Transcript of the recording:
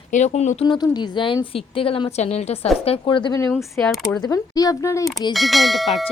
এরকম নতুন নতুন ডিজাইন শিখতে গেলে আমার চ্যানেলটা সাবস্ক্রাইব করে দেবেন এবং শেয়ার করে দেবেন। যদি আপনারা এই পিএইচডি ফাইলটা পারচেস